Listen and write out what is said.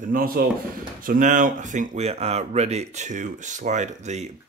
The nozzle. So now I think we are ready to slide the